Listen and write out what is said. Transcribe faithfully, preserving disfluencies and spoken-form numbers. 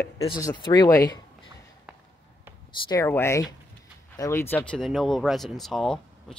This is a three-way stairway that leads up to the Noble Residence Hall, which